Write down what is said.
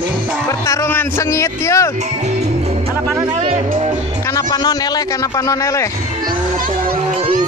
Pertarungan sengit yeuh. Kana panon eleh. Kana panon eleh, kana panon eleh.